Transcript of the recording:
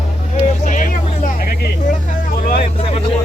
बोलवा.